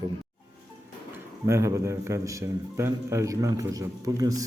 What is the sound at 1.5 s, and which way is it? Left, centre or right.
A man's voice, centre.